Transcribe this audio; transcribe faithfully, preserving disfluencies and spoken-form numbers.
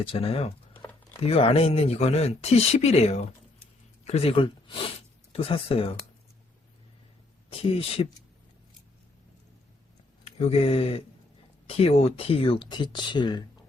했잖아요. 근데 이 안에 있는 이거는 티 십이래요. 그래서 이걸 또 샀어요. 티 십, 요게 티 오, 티 육, 티 칠.